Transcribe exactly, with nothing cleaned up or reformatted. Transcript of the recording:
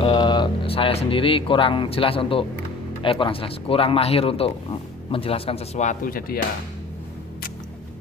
Eh, saya sendiri kurang jelas untuk eh kurang jelas, kurang mahir untuk menjelaskan sesuatu, jadi ya.